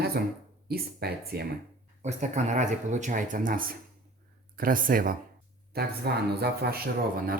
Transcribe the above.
І спеціями. Ось така наразі виходить у нас красива, так звано зафарширована.